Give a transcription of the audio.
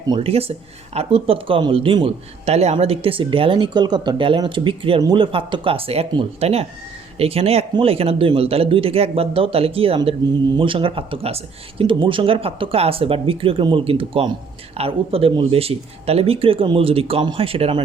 মূল, ঠিক আছে? আর উৎপাদ ক মূল? 2 মূল। তাহলে আমরা দেখতেছি del N equal কত? ডেল এন হচ্ছে বিক্রিয়ার মূলের পার্থক্য আছে 1 মূল, তাই না? এখানে 1 মূল, এখানে 2 মূল, তাহলে 2 থেকে 1 বাদ দাও, তাহলে কি আমাদের মূল সংখ্যার পার্থক্য আছে। কিন্তু মূল সংখ্যার পার্থক্য আছে, বাট বিক্রিয়কের মূল কিন্তু কম আর উৎপাদের মূল বেশি। তাহলে বিক্রিয়কের মূল যদি কম হয় সেটার আমরা